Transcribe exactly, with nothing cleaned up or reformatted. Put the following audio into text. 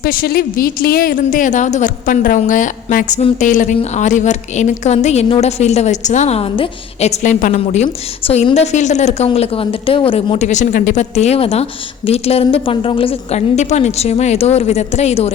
Especially வீட்லேயே இருந்து ஏதாவது ஒர்க் பண்ணுறவங்க, மேக்ஸிமம் டெய்லரிங், ஆரி ஒர்க், எனக்கு வந்து என்னோடய ஃபீல்டை வச்சு தான் நான் வந்து எக்ஸ்பிளைன் பண்ண முடியும். ஸோ இந்த ஃபீல்டில் இருக்கவங்களுக்கு வந்துட்டு ஒரு மோட்டிவேஷன் கண்டிப்பாக தேவை தான். வீட்டில் இருந்து பண்ணுறவங்களுக்கு கண்டிப்பாக நிச்சயமாக ஏதோ ஒரு விதத்தில் இது ஒரு.